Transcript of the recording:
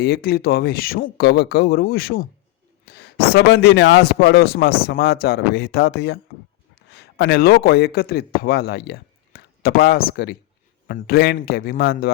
એકલી તો હવે શું કરવું શું? સંબંધીને આસપડોશમાં સમાચાર વહેતા થયા અને લોકો એકત્રિત થવા લાગ્યા. તપાસ કરી, પણ ટ્રેન કે વિમાન દ્વારા.